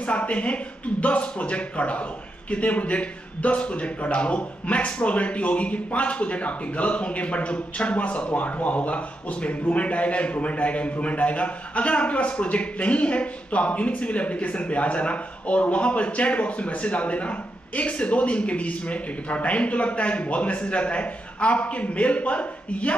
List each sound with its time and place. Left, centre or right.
0.0 s speech: left